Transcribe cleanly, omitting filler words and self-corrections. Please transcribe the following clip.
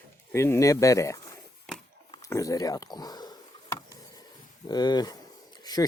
Він не бере зарядку. Що